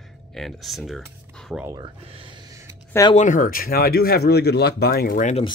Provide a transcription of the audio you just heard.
And Cinder Crawler. That one hurt. Now, I do have really good luck buying random